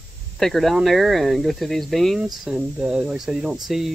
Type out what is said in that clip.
Take her down there and go through these beans, and like I said, you don't see